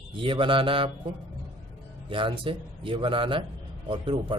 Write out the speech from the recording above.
ये बनाना है आपको, ध्यान से ये बनाना है और फिर ऊपर।